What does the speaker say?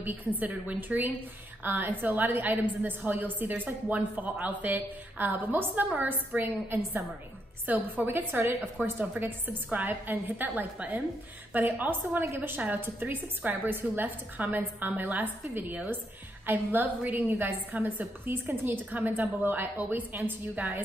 Be considered wintry. And so a lot of the items in this haul, you'll see there's like one fall outfit, but most of them are spring and summery. So before we get started, of course, don't forget to subscribe and hit that like button. But I also want to give a shout out to 3 subscribers who left comments on my last few videos. I love reading you guys' comments, so please continue to comment down below. I always answer you guys.